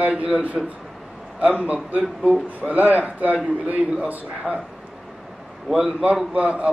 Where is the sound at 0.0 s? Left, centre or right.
Right.